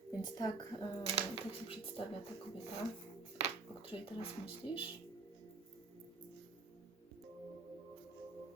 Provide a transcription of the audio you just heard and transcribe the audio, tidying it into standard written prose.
Więc tak się przedstawia ta kobieta, o której teraz myślisz.